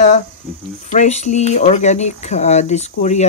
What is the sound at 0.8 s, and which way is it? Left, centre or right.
Speech, left.